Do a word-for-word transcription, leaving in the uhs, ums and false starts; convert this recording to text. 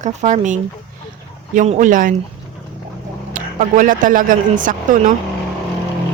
Ka-farming, yung ulan, pag wala talagang insakto, no?